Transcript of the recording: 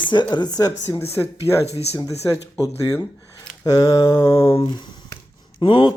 Це рецепт 7581. Ну,